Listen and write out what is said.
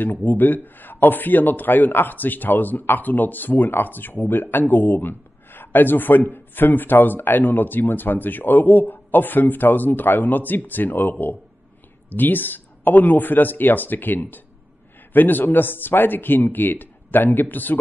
Rubel auf 483.882 Rubel angehoben, also von 5.127 Euro auf 5.317 Euro. Dies aber nur für das erste Kind. Wenn es um das zweite Kind geht, dann gibt es sogar